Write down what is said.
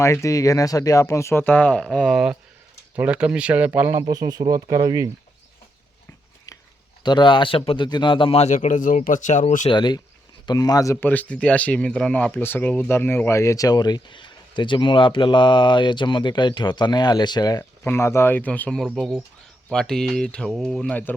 माहिती घेण्यासाठी आपण स्वतः थोड्या कमी शेळ्या पालनापासून सुरुवात करावी. तर अशा पद्धतीनं आता माझ्याकडे जवळपास 4 वर्ष झाली, पण माझं परिस्थिती अशी आहे मित्रांनो, आपलं सगळं उदरनिर्वाह याच्यावर आहे, त्याच्यामुळं आपल्याला याच्यामध्ये काही ठेवता नाही आल्या शेळ्या. पण आता इथून समोर बघू, पाठी ठेवू नाहीतर.